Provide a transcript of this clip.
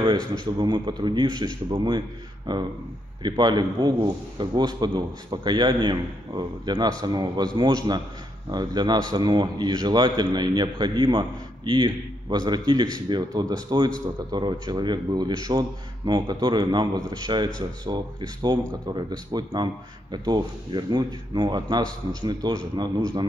Но чтобы мы, потрудившись, чтобы мы припали к Богу, к Господу с покаянием. Для нас оно возможно, для нас оно и желательно, и необходимо, и возвратили к себе то достоинство, которого человек был лишен, но которое нам возвращается со Христом, которое Господь нам готов вернуть, но от нас нужны тоже, нужно.